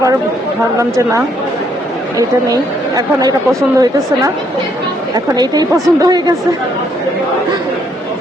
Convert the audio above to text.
আবার ভাবলাম যে না, এটা নেই। এখন এটা পছন্দ হইতেছে না, এখন এইটাই পছন্দ হয়ে গেছে।